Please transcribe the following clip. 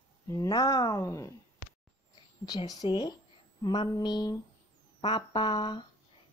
Noun, जैसे mummy, पापा।